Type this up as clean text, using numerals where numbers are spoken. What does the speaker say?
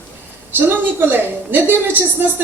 Шановні колеги, не дивлячись на